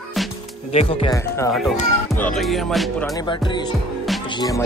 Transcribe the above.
देखो क्या है। हाँ हटो। तो ये हमारी पुरानी बैटरी, ये हमारी।